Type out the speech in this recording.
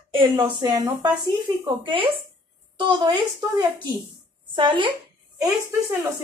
El Océano Pacífico, que es todo esto de aquí, ¿sale? Esto es el Océano.